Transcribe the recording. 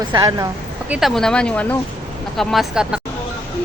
Sa ano, pakita mo naman yung ano, nakamask at.